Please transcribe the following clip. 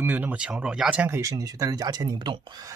没有那么强壮，牙签可以伸进去，但是牙签拧不动。